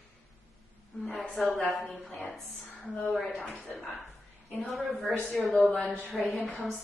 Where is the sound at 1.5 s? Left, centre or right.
Left.